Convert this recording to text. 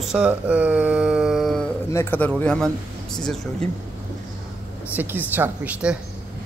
Olsa ne kadar oluyor hemen size söyleyeyim. 8 çarpı işte.